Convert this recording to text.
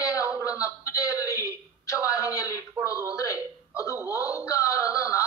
ಅವುಗಳನ್ನ ಪೂಜೆಯಲ್ಲಿ ಮುಖ್ಯವಾಹಿನಿಯಲ್ಲಿ ಇಟ್ಕೊಳ್ಳೋದು ಅಂದ್ರೆ ಅದು ಓಂಕಾರದ.